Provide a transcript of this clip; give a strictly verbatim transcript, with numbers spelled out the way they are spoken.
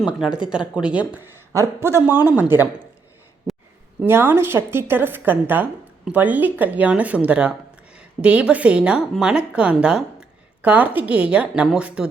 நமக்கு நடத்தி தரக்கூடிய அற்புதமான மந்திரம். ஞான சக்தி தர ஸ்கந்தா வள்ளி கல்யாண சுந்தரா தேவசேனா மனக்காந்தா கார்த்திகேயா நமோஸ்து.